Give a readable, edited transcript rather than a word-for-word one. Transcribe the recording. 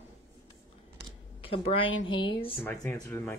Ke'Bryan Hayes. Mike's answer to my